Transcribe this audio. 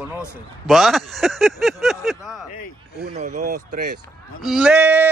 Conoce. ¿Va? 1, 2, 3. ¡Le!